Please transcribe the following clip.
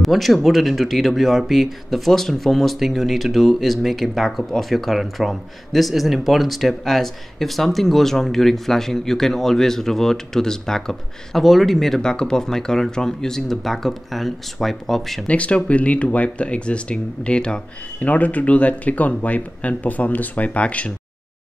Once you're booted into TWRP, the first and foremost thing you need to do is make a backup of your current ROM. This is an important step as if something goes wrong during flashing, you can always revert to this backup. I've already made a backup of my current ROM using the backup and swipe option. Next up, we'll need to wipe the existing data. In order to do that, click on wipe and perform the swipe action.